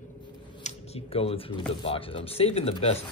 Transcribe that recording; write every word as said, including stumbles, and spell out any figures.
Keep going through the boxes. I'm saving the best